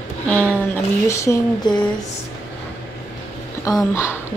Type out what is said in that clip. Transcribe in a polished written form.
And I'm using this